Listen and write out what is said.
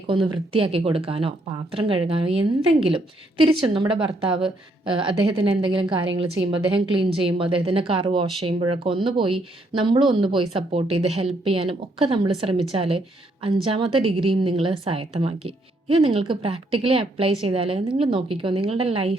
ഒന്ന് വൃത്തിയാക്കി കൊടുക്കാനോ പാത്രം കഴുകാനോ എന്തെങ്കിലും, തിരിച്ചും നമ്മുടെ ഭർത്താവ് അദ്ദേഹത്തിന് എന്തെങ്കിലും കാര്യങ്ങൾ ചെയ്യുമ്പോൾ, അദ്ദേഹം ക്ലീൻ ചെയ്യുമ്പോൾ, അദ്ദേഹത്തിന്റെ കാർ വാഷ് ചെയ്യുമ്പോഴൊക്കെ ഒന്ന് പോയി നമ്മളും ഒന്ന് പോയി സപ്പോർട്ട് ചെയ്ത് ഹെൽപ്പ് ചെയ്യാനും ഒക്കെ നമ്മൾ ശ്രമിച്ചാൽ അഞ്ചാമത്തെ ഡിഗ്രിയും നിങ്ങൾ സ്വായത്തമാക്കി. ഇത് നിങ്ങൾക്ക് പ്രാക്ടിക്കലി അപ്ലൈ ചെയ്താൽ നിങ്ങൾ നോക്കിക്കോ, നിങ്ങളുടെ ലൈഫ്.